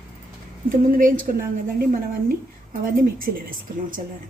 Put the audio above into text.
ఇంతకుముందు వేయించుకున్నాం కదండి మనం అవన్నీ మిక్సీలో వేసుకున్నాం చల్లారి.